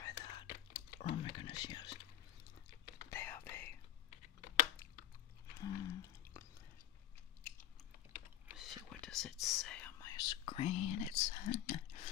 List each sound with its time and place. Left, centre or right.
0.0 s whispering: left
5.5 s a sound: left
8.1 s whispering: left